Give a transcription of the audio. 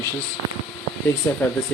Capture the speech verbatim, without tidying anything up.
Tek seferde.